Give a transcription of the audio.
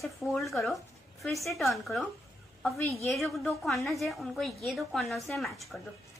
Fold करो, फिर से टर्न करो और फिर ये जो दो कॉर्नर्स है उनको ये दो कॉर्नर से मैच कर दो।